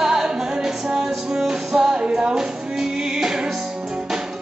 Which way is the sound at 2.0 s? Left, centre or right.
Centre.